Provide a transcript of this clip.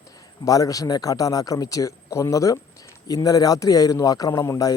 ബാലകൃഷ്ണനെ കാട്ടാന ആക്രമിച്ച് കൊന്നത്. ഇന്നലെ രാത്രിയായിരുന്നു ആക്രമണമുണ്ടായത്.